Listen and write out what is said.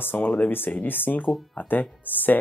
Ela deve ser de 5 até 7.